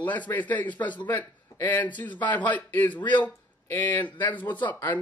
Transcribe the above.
Last Man Standing special event, and Season 5 hype is real, and that is what's up. I'm